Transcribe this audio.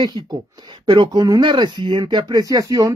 México, pero con una reciente apreciación.